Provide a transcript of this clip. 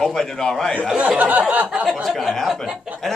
Hope I did all right. I don't know what's going to happen. And